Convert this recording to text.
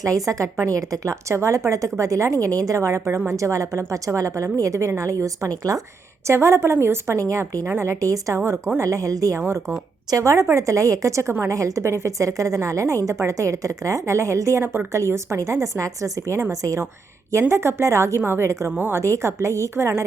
ஸ்லைஸாக cut பண்ணி எடுத்துக்கலாம். செவ்வாழைப்பழத்துக்கு பதிலாக நீங்கள் நேந்திர வாழைப்பழம், மஞ்சள் வாழைப்பழம், பச்சை வாழைப்பழம்னு எது வேணுனாலும் யூஸ் பண்ணிக்கலாம். செவ்வாழைப்பழம் யூஸ் பண்ணிங்க அப்படின்னா நல்லா டேஸ்ட்டாகவும் இருக்கும், நல்லா ஹெல்த்தியாகவும் இருக்கும். செவ்வாழைப்பழத்தில் எக்கச்சக்கமான ஹெல்த் பெனிஃபிட்ஸ் இருக்கிறதுனால நான் இந்த பழத்தை எடுத்திருக்கிறேன். நல்ல ஹெல்த்தியான பொருட்கள் யூஸ் பண்ணி தான் இந்த ஸ்நாக்ஸ் ரெசிபியை நம்ம செய்கிறோம். எந்த கப்பில் ராகி மாவு எடுக்கிறோமோ அதே கப்பில் ஈக்குவலான